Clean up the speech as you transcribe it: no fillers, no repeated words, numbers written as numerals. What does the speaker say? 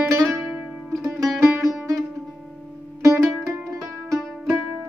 (no speech)